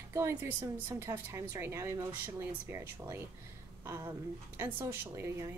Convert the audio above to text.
Going through some tough times right now, emotionally and spiritually, and socially. You know,